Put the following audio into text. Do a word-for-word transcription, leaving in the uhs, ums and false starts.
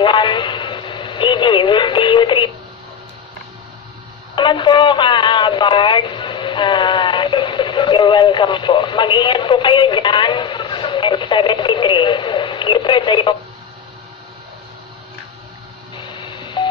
one G G with D U three. Salamat po, ka Bart. Uh, you're welcome po. Mag-ingat po kayo dyan. And seventy-three. Gilbert, ayo.